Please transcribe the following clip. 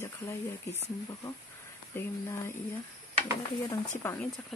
Jakkala ia gisimgipako. Dakemina iarangchi bang·en jakkala.